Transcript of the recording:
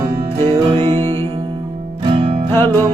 মধ্যে ওই ভালো।